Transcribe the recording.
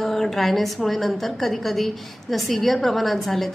ड्रायनेसमुळे नंतर कधी कधी जर सिव्हिअर प्रमाणात झाले.